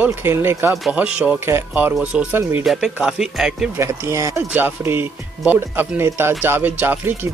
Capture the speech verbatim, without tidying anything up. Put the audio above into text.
खेलने का बहुत शौक है और वो सोशल मीडिया पे काफी एक्टिव रहती हैं। जाफरी बॉलीवुड अभिनेता जावेद जाफरी की।